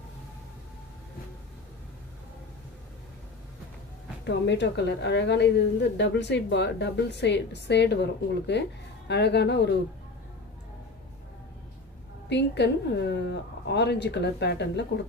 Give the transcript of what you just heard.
Tomato colour அழகான இது வந்து double side shade வரும் உங்களுக்கு. அழகான ஒரு pink and orange colour பேட்டர்னில் கொடுத்து.